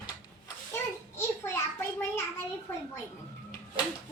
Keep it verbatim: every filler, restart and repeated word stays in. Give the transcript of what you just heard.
E foi apoi mâine, आता मी foi boy.